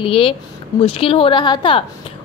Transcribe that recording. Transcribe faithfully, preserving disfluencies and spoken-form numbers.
लिए मुश्किल हो रहा था।